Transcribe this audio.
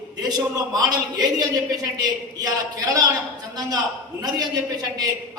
దేశంలో మోడల్ ఏది అని చెప్పేసి అంటే ఇవాళ కేరళ అనే చందంగా ఉన్నది అని చెప్పేసి అంటే.